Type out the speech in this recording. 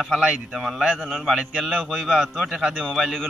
ফালাই দিতাম। আল্লায় জানইন, বাড়িত গেলেও কইবা, "অত টেকা দি মোবাইল এগু